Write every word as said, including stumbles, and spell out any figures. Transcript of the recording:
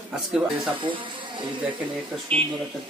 আজকে আপু এই দেখেন একটা সুন্দর একটা।